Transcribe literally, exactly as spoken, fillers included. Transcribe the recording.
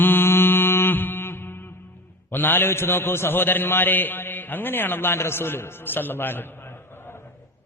ഒന്നാലോചിച്ച് നോക്കൂ സഹോദരന്മാരെ, അങ്ങനെയാണ് അള്ളാന്റെ റസൂല് സല്ലല്ലാഹു അലൈഹി.